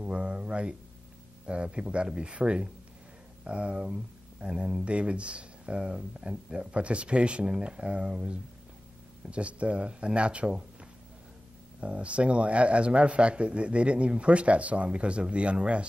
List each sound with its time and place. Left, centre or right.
0.0 s speech: right